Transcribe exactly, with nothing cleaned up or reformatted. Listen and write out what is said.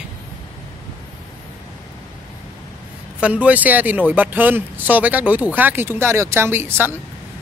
Phần đuôi xe thì nổi bật hơn so với các đối thủ khác khi chúng ta được trang bị sẵn.